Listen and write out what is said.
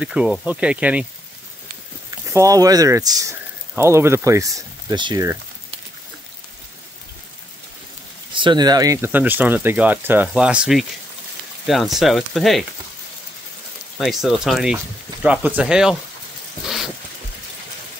Cool. Okay, Kenny. Fall weather, it's all over the place this year. Certainly that ain't the thunderstorm that they got last week down south, but hey, nice little tiny droplets of hail.